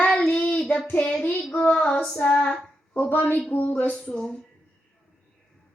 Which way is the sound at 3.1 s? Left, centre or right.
Left.